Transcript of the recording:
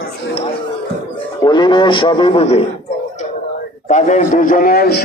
অলিমে সবই বুঝে। তাদের দুজনের।